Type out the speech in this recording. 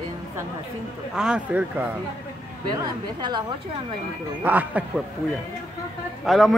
En San Jacinto. Ah, cerca. Sí. Pero en vez de a las 8 ya no hay microbús. Ay, pues puya. Ahí vamos.